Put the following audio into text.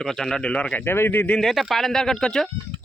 కట్టుకోవచ్చు అండి డెలివరీకి అయితే. ఇది దీని అయితే పాలెం దగ్గర కట్టుకోవచ్చు.